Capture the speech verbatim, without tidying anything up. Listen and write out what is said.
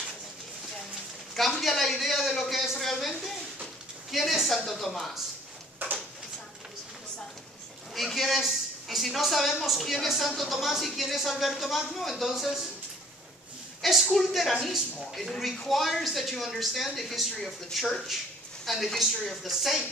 ¿Cambia la idea de lo que es realmente? ¿Quién es Santo Tomás? ¿Y quién es? Y si no sabemos quién es Santo Tomás y quién es Alberto Magno, entonces es culteranismo. It requires that you understand the history of the church and the history of the saints.